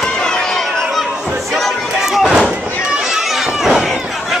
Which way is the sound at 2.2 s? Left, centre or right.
Centre.